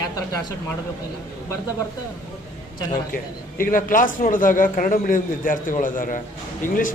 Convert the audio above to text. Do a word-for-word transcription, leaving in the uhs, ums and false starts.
ಯಾವ ಥರ ಟ್ರಾನ್ಸ್ಲೇಟ್ ಮಾಡಬೇಕು ಇಲ್ಲ ಬರ್ತಾ ಬರ್ತಾ ಚೆನ್ನಾಗಿ. ಓಕೆ, ಈಗ ನಾ ಕ್ಲಾಸ್ ನೋಡಿದಾಗ ಕನ್ನಡ ಮೀಡಿಯಂ ವಿದ್ಯಾರ್ಥಿಗಳು ಅದಾರ, ಇಂಗ್ಲೀಷ್.